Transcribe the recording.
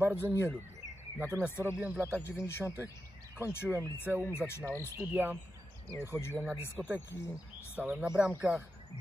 Bardzo nie lubię. Natomiast co robiłem w latach 90.? Kończyłem liceum, zaczynałem studia, chodziłem na dyskoteki, stałem na bramkach.